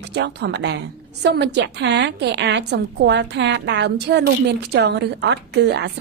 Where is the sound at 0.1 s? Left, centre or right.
Right.